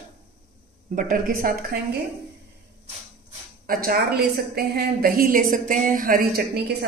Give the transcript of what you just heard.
Butter के साथ खाएंगे। अचार ले सकते हैं, दही ले सकते हैं, हरी चटनी के साथ।